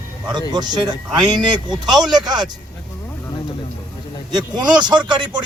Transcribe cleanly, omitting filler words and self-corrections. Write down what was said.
ভারতবর্ষের আইনে কোথাও লেখা আছে যে কোনো সরকারি?